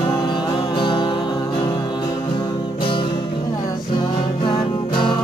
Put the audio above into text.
Asalkan kau.